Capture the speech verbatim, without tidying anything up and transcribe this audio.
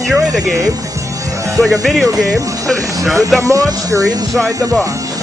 Enjoy the game. It's like a video game with the monster inside the box.